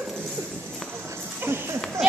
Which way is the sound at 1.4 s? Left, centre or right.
Right.